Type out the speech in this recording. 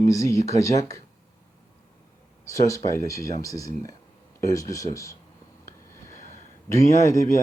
Yıkacak söz paylaşacağım sizinle. Özlü söz. Dünya Edebiyatı.